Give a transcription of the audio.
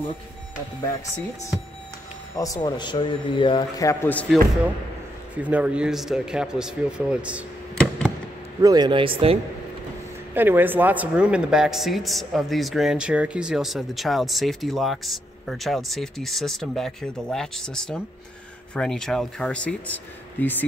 Look at the back seats. Also want to show you the capless fuel fill. If you've never used a capless fuel fill, it's really a nice thing. Anyways, lots of room in the back seats of these Grand Cherokees. You also have the child safety locks or child safety system back here, the latch system for any child car seats. These